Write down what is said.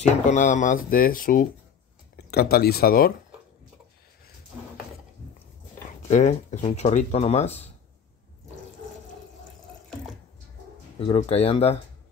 Siento nada más de su catalizador. Que es un chorrito nomás. Yo creo que ahí anda.